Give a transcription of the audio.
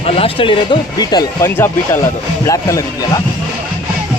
ಆ ಲಾಸ್ಟಲ್ಲಿರೋದು ಬೀಟಲ್, ಪಂಜಾಬ್ ಬೀಟಲ್. ಅದು black colour ಇದೆಯಲ್ಲ.